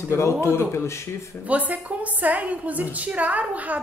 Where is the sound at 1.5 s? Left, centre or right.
Right.